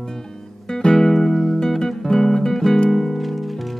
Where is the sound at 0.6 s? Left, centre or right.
Centre.